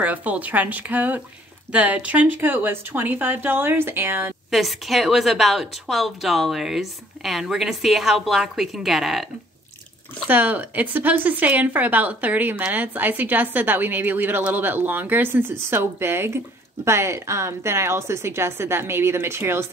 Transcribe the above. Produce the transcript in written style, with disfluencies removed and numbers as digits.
For a full trench coat. The trench coat was $25 and this kit was about $12, and we're gonna see how black we can get it. So it's supposed to stay in for about 30 minutes. I suggested that we maybe leave it a little bit longer since it's so big, but then I also suggested that maybe the materials